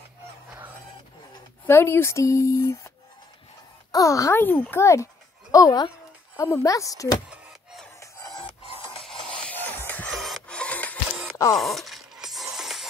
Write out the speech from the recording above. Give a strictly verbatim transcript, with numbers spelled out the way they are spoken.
Found you, Steve. Oh, how are you good? Oh, uh, I'm a master. Oh.